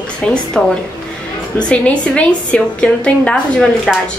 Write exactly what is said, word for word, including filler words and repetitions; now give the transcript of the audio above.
Sem história. Não sei nem se venceu, porque não tem data de validade.